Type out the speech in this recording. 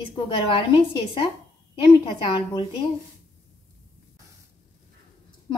इसको गढ़वाल में सेसा या मीठा चावल बोलते हैं।